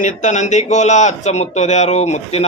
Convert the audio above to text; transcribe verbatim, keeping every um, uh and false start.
ನಿತ್ತ ನಂದಿಕೋಲ ಅಚ್ಚ ಮುತ್ತೋದ್ಯಾರು ಮುತ್ತಿನ.